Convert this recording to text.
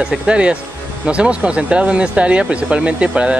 Hectáreas. Nos hemos concentrado en esta área principalmente para